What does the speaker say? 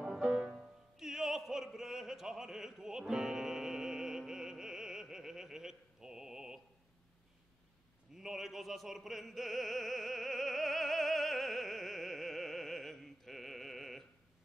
Ch'io for breccia nel tuo petto non è cosa sorprendente.